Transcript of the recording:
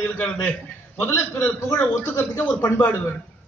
இருக்கிறது. முதல்ல பிறர் புகழை ஒத்துக்கிறதுக்கே ஒரு பண்பாடு வேணும்.